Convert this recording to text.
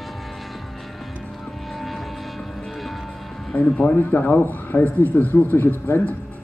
Keine Panik, der Rauch heißt nicht, dass das Flugzeug jetzt brennt.